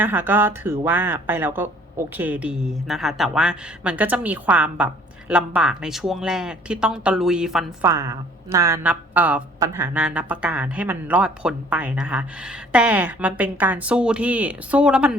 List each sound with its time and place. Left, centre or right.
0.0 s speech: centre